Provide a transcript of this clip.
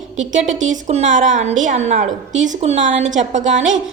Ticket తీసుకున్నారా అండీ? అన్నాడు. తీసుకున్నానని చెప్పగానే.